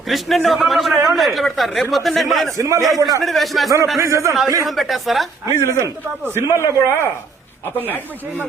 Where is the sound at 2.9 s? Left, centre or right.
Right.